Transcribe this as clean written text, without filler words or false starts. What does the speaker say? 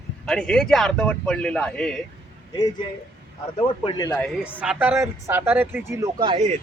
आणि हे जे अर्धवट पडलेलं आहे, हे जे अर्धवट पडलेलं आहे, साताऱ्यातली जी लोकं आहेत.